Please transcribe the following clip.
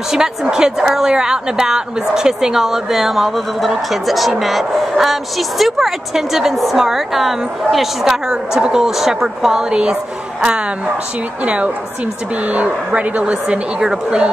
She met some kids earlier out and about and was kissing all of them, all of the little kids that she met. She's super attentive and smart. You know, she's got her typical shepherd qualities. She, you know, seems to be ready to listen, eager to please.